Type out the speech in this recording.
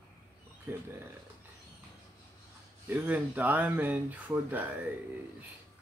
Look at that. Even diamond for days.